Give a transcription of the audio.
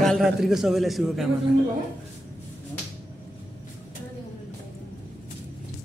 कालरात्रिको सबैलाई शुभकामना।